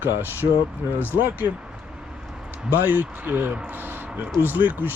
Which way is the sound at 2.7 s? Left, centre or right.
Right.